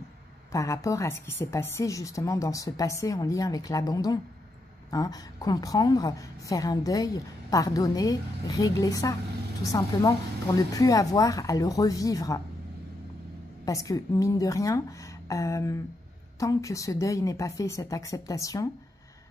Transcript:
Par rapport à ce qui s'est passé justement dans ce passé en lien avec l'abandon. Hein, comprendre, faire un deuil, pardonner, régler ça, tout simplement pour ne plus avoir à le revivre. Parce que mine de rien, tant que ce deuil n'est pas fait, cette acceptation,